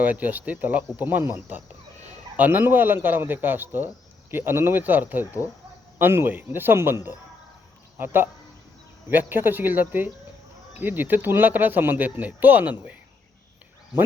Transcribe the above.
करावयाची असते, त्याला उपमान म्हणतात. अनन्वय अलंकारामध्ये काय असतं की अनन्वयचा अर्थ येतो अन्वय म्हणजे संबंध. आता व्याख्या कशी केली जाते की जिथे तुलना करण्याचा संबंध येत नाही तो अनन्वय.